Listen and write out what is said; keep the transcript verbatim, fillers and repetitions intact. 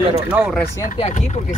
Pero no, reciente aquí porque.